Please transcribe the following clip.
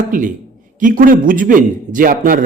থাকলে কি করে বুঝবেন যে আপনার